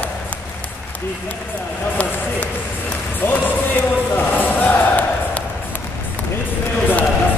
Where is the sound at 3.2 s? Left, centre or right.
Left.